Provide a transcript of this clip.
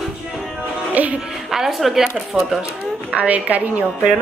Ahora solo quiere hacer fotos. A ver, cariño, pero no.